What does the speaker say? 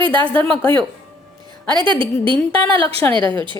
દાસધર્મ કહ્યો અને તે દીનતાના લક્ષણે રહ્યો છે.